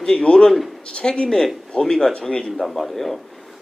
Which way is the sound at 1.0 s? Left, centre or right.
Centre.